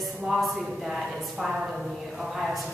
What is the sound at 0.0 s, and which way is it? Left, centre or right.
A woman's voice, centre.